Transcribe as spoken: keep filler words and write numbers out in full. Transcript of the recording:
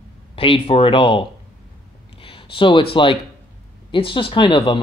Paid for it all. So it's like, it's just kind of um,